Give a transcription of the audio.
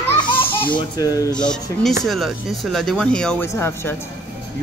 You want a loud chicken? Nicht so loud, nicht so loud. The one he always have, chat.